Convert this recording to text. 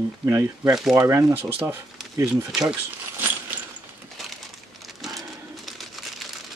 You know, wrap wire around them, that sort of stuff. Use them for chokes.